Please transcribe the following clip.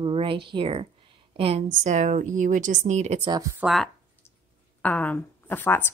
Right here. And so you would just need, it's a flat